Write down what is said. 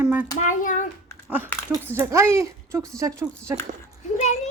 Hemen. Ben yan. Ah, çok sıcak. Ay, çok sıcak, çok sıcak. Ben.